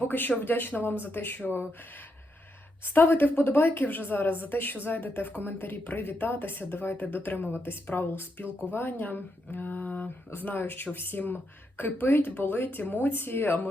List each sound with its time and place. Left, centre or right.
0.0 s a woman's voice: left